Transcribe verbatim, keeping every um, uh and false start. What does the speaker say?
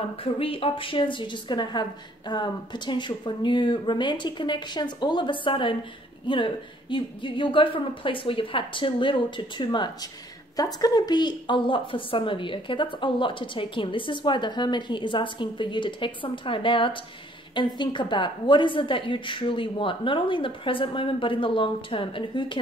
Um, career options. You're just gonna have um, potential for new romantic connections. All of a sudden, you know, you, you, you'll go from a place where you've had too little to too much. That's gonna be a lot for some of you, okay? That's a lot to take in. This is why the Hermit here is asking for you to take some time out and think about what is it that you truly want, not only in the present moment, but in the long term, and who can